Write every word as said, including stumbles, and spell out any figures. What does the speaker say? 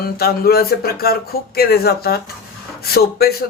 तांदूळाचे प्रकार खूप केले जातात, सोपे.